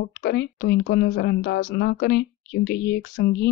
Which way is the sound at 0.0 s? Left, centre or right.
Left.